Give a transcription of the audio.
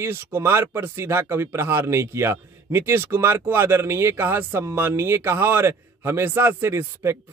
नीतीश कुमार पर सीधा कभी प्रहार नहीं किया। नीतीश कुमार को आदरणीय कहा, सम्माननीय कहा और हमेशा से रिस्पेक्ट।